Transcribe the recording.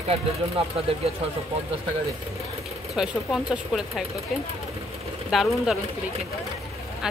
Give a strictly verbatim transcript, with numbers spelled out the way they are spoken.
কার্ডের জন্য আপনাদেরকে ছয়শো পঞ্চাশ টাকা দিচ্ছি। ছয়শো পঞ্চাশ করে থাকবে। ওকে, দারুণ দারুণ চুড়ি কিন্তু।